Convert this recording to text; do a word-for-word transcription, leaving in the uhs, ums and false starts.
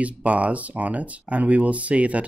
Bars on it, and we will say that.